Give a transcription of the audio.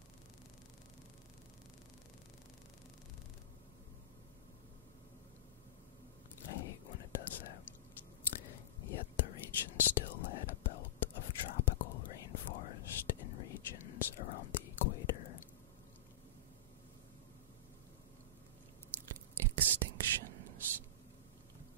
I hate when it does that. Yet the region still had a belt of tropical rainforest in regions around the equator. Extinctions.